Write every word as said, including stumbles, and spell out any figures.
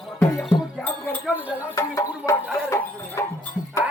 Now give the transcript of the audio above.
எப்போ கேப் கிடைக்கும் இதெல்லாம் தூக்கி குடும்பம்.